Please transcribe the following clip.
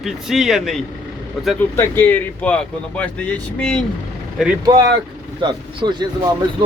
Підсіяний. Оце тут такий ріпак. Воно, бачите, ячмінь, ріпак. Так, що ж я з вами знову?